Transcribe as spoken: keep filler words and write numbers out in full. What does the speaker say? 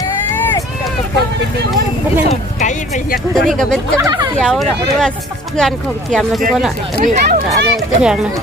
ตัวนี้ก็เป็นจะเป็นเสียวเนาะหรือว่าเพื่อนของเทียมนะทุกคนอ่ะอันนี้ก็อันนี้จะแพงนะ